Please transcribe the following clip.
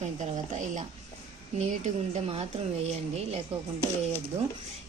తర్వాత ఇలా నీట్గా ఉంటే మాత్రం వేయండి, లేకోకుండా వేయొద్దు.